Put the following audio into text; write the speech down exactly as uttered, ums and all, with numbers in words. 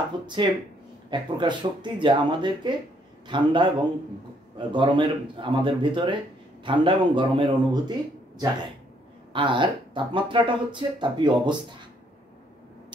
হচ্ছে এক প্রকার শক্তি যা আমাদেরকে ঠান্ডা এবং গরমের, আমাদের ভিতরে ঠান্ডা এবং গরমের অনুভূতি জাগায়। আর তাপমাত্রাটা হচ্ছে তাপীয় অবস্থা।